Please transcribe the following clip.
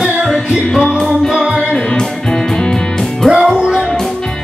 Mary, keep on burning, rolling.